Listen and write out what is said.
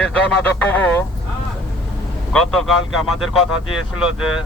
জয়মাধব প্রভু গতকালকে আমাদের কথা দিয়েছিল যে